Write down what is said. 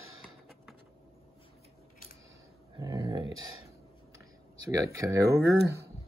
All right. So we got Kyogre.